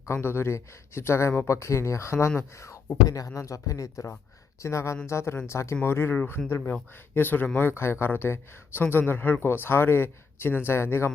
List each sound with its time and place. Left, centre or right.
0.1 s speech: left